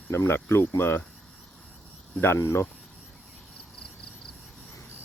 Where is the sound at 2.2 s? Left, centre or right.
Left.